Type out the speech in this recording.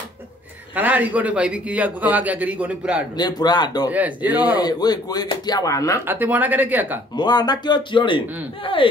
Kararingwo nĩ baithikiri yaku kawake akĩringwo nĩ Prado. Nĩ Prado. Yes, njĩra ũhoro. Gĩkuũ gĩkĩ kĩa wana. Atĩ mwanake nĩ kĩeka? Mwanake ũcio rĩ.